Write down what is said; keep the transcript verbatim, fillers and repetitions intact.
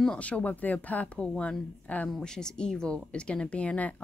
I'm not sure whether the purple one, um, which is evil, is going to be in it.